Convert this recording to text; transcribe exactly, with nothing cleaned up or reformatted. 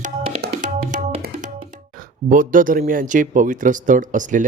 बौद्ध धर्मियांचे पवित्र स्थळ असलेल्या.